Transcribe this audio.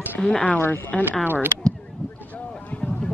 And hours and hours.